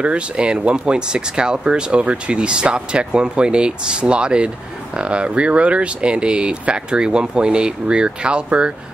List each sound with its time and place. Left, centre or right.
0.0 s speech: right